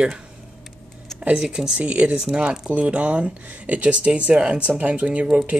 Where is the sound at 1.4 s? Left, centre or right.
Centre.